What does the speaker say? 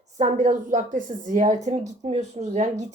Sizden biraz uzaktaysa ziyarete mi gitmiyorsunuz? Yani.